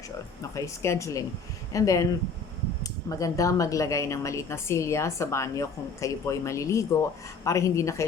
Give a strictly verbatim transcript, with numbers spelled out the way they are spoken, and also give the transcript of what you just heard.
Okay, scheduling. And then, maganda maglagay ng maliit na silya sa banyo kung kayo po ay maliligo para hindi na kailangan.